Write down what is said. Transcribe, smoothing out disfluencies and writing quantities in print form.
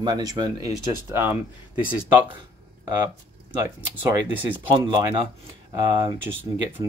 Management is just this is duck, this is pond liner, just you can get from.